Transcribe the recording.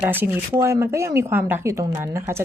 ราชินีถ้วยมันก็ยังมีความรักอยู่ตรงนั้นนะคะจะ